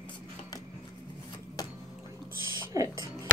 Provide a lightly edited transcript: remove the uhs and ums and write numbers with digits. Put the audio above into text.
Shit.